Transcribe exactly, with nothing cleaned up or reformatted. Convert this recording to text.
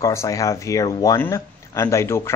Course, I have here one, and I do.